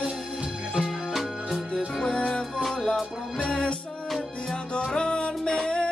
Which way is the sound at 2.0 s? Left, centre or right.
Left.